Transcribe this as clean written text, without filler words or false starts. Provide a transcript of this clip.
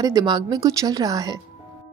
दिमाग में कुछ चल रहा है।